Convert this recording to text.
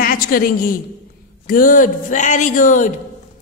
Match करेंगी। Good, very good.